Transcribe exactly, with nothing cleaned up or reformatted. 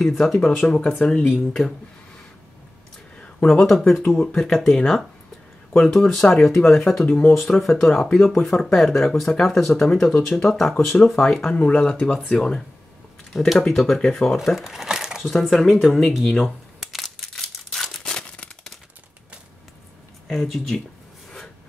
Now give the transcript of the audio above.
Utilizzati per la sua evocazione Link. Una volta per, tu, per catena, quando il tuo avversario attiva l'effetto di un mostro, effetto rapido, puoi far perdere a questa carta esattamente ottocento attacco, se lo fai annulla l'attivazione. Avete capito perché è forte? Sostanzialmente è un neghino. È G G.